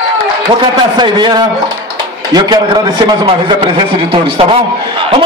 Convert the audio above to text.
Vou cantar a saideira e eu quero agradecer mais uma vez a presença de todos, tá bom? Vamos.